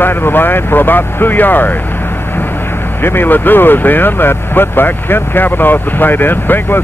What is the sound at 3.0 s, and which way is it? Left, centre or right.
Speech, left.